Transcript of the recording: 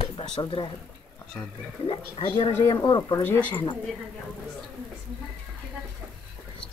ب 10 دراهم. 10 دراهم. لا، هذه راه جاية من أوروبا، ما جاياش هنا.